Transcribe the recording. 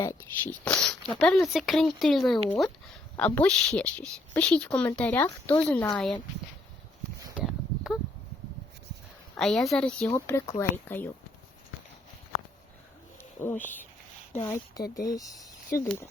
5, 6. Напевно, це крентилеон або ще щось. Пишіть в коментарях, хто знає. Так. А я зараз його приклейкаю. Ось, давайте десь сюди.